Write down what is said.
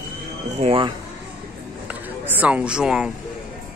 Rua São João.